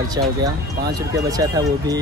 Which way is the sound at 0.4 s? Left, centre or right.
Centre.